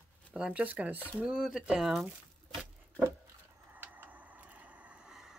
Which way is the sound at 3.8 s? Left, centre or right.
Right.